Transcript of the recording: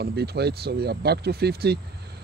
Bitrate, so we are back to 50.